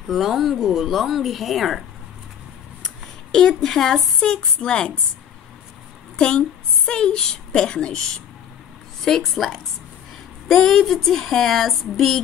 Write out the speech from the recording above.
Longo, long hair. It has six legs. Tem seis pernas. Six legs. David has big